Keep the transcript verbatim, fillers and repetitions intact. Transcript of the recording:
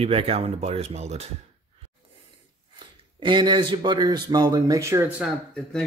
Be back on when the butter's melted. And as your butter is melting, make sure it's not, it,